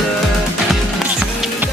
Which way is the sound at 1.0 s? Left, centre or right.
Centre.